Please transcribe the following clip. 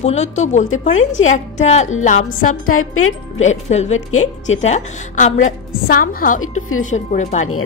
মূলত বলতে পারেন যে একটা লামসাম টাইপের red velvet cake, যেটা আমরা সামহাও একটু ফিউশন করে বানিয়েছি।